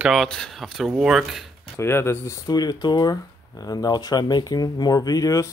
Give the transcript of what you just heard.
Out after work. So yeah, that's the studio tour, and I'll try making more videos.